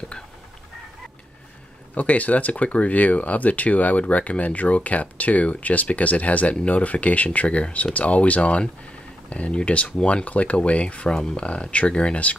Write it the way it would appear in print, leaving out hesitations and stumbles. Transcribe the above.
Okay, so that's a quick review. Of the two, I would recommend DroCap 2 just because it has that notification trigger, so it's always on, and you're just one click away from triggering a